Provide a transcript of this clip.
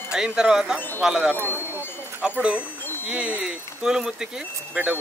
అయిన తర్వాత వాళ్ళది అట్లుంది. అప్పుడు ఈ తూలుముత్తికి బిడ్డ.